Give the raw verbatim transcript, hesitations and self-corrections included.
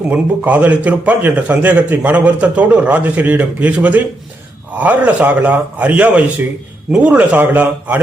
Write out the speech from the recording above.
முன்பு காதலித்திருப்பாள் என்ற சந்தேகத்தை மன வருத்தத்தோடு ராஜஸ்ரீயிடம் பேசுவது, ஆறுல சாகலாம், அரியா வயசு, நூறுல சாகலாம்.